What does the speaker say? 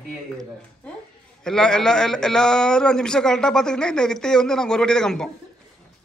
எல்லாரும் 5 நிமிஷம் கரெக்டாக பார்த்துக்கோங்க. இந்த வித்தையை வந்து நாங்கள் ஒரு வாட்டி தான் காமிப்போம்.